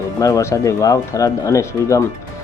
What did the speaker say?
ધોધમાર વરસાદે વાવ, થરાદ અને સુઈગામ.